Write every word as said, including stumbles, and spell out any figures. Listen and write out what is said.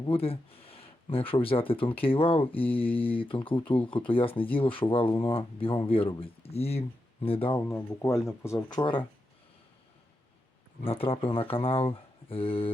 Буде. Ну, якщо взяти тонкий вал і тонку втулку, то ясне діло, що вал воно бігом виробить. І недавно, буквально позавчора, натрапив на канал.